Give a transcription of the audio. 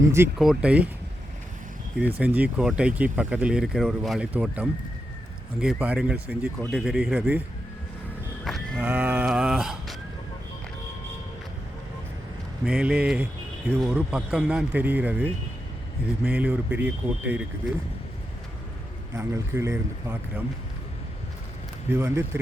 செஞ்சிக்கோட்டை. இது செஞ்சி கோட்டைக்கு பக்கத்தில் இருக்கிற ஒரு வாழைத்தோட்டம். அங்கே பாருங்கள், செஞ்சி கோட்டை தெரிகிறது. மேலே இது ஒரு பக்கம்தான் தெரிகிறது. இது மேலே ஒரு பெரிய கோட்டை இருக்குது. நாங்கள் கீழே இருந்து பார்க்குறோம். இது வந்து.